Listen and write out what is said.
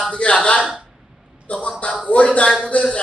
দিকে আগায়, তখন তার ওই দায়বোধের।